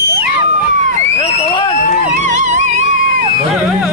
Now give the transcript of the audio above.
మొదటి.